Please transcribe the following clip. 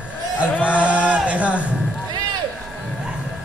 Al-Fatihah.